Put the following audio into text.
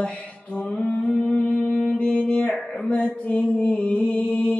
أصبحتم بنعمته.